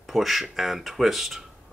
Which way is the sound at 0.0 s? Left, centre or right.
Centre.